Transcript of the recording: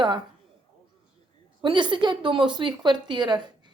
Вони сидять вдома в своїх квартирах.